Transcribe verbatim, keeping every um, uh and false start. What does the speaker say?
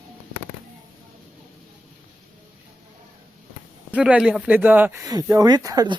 सुरू राहिली आपले तर एवढी.